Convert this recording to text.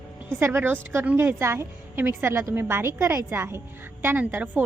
हे सर्व रोस्ट करून घ्यायचं आहे. हे मिक्सरला तुम्ही बारीक करायचं आहे. त्यानंतर.